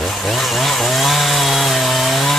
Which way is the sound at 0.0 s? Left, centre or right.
Centre.